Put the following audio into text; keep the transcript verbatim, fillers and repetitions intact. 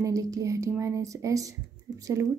मैंने लिख लिया है T minus S absolute.